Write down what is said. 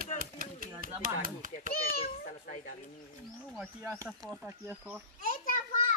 Não, aqui essa foto aqui é só. Eita, vó.